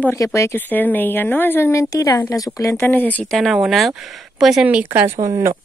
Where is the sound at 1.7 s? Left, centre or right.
Left.